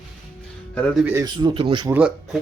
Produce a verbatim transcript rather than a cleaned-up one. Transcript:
Herhalde bir evsiz oturmuş burada.